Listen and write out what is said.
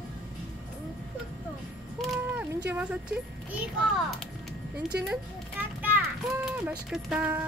와, 민지 뭐 샀지? 이거. 민지는? 까까. 와, 맛있겠다.